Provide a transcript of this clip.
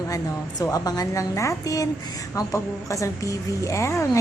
Ano. So, abangan lang natin ang pagbubukas ng PVL.